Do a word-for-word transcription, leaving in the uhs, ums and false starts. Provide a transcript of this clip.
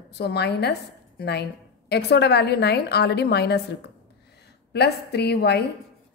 So minus nine. எக்ஸோட value nine, already minus இருக்குது. Plus three Y.